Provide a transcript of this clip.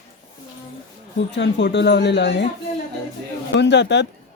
खूप छान फोटो लावलेला आहे. घेऊन जातात.